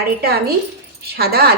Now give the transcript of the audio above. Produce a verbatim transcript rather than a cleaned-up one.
আর এটা আমি সাদা।